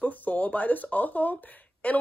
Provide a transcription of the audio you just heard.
before by this author. And